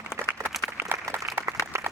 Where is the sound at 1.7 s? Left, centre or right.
Right.